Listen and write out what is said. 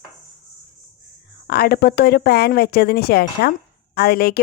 അടുപ്പത്തൊരു pan വെച്ചതിന് ശേഷം അതിലേക്ക്